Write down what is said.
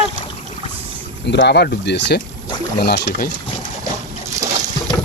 বন্ধুরা আবার ডুব দিয়েছে নাসির ভাই।